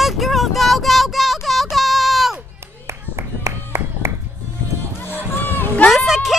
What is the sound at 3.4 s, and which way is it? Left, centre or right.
Music, right.